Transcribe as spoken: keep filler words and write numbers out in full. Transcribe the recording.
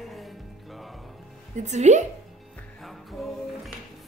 As-tu vu?